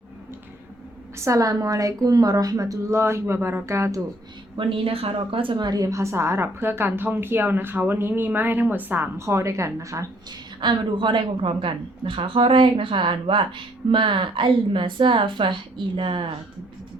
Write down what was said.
อัสสลามุอะลัยกุมวะเราะห์มะตุลลอฮิวะบะเราะกาตุฮ์วันนี้นะคะเราก็จะมาเรียนภาษาอาหรับเพื่อการท่องเที่ยวนะคะ วันนี้มีมาให้ทั้งหมด 3 ข้อด้วยกันนะคะ มาดูข้อแรกพร้อมๆกันนะคะ ข้อแรกนะคะอ่านว่ามาอัลมาซาฟะอิลา